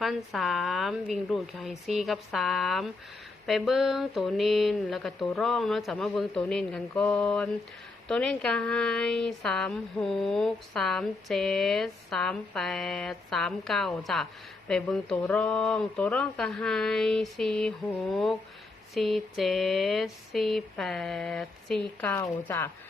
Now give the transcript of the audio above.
ฟัน 3 วิ่งรูดก็ให้ 4 กับ 3 ไปเบิ่งตัวเน้นแล้วก็ตัวรองเนาะจะมาเบิ่งตัวเน้นกันก่อน ตัวเน้นก็ให้36 37 38 39จ้ะไปเบิ่งตัวรอง ตัวรองก็ให้46 47 48 49จ้ะ